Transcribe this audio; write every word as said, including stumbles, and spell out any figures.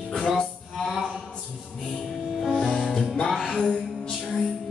Cross paths with me, but my heart.